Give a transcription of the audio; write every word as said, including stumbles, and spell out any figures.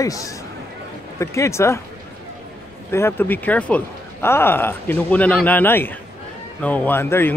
Guys, the kids, ah, they have to be careful. Ah, kinukunan ng nanay. No wonder yung